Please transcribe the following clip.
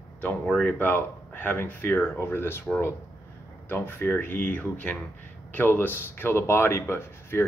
Don't worry about having fear over this world. Don't fear he who can kill the body, but fear